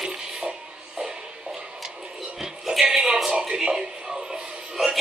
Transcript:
Look at me when I'm talking to you. Look.